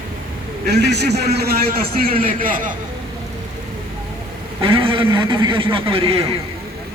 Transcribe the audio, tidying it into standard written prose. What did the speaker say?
LDC പോലുള്ളതായ തസ്തികകളിലേക്ക് ഒഴിവുകളും നോട്ടിഫിക്കേഷനും ഒക്കെ വരികയാണ്.